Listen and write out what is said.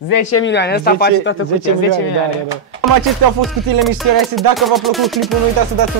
10 milioane, ăsta face toată cutia, 10 milioane. Da. Cam acestea au fost cutiile misterioase. Dacă v-a plăcut clipul, nu uitați să dați un